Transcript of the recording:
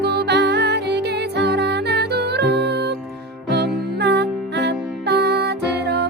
바르게 자라나도록 엄마 아빠 들어.